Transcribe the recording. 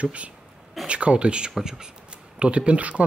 Chups? Ce caută aici Chupa Chups? Tot e pentru școală.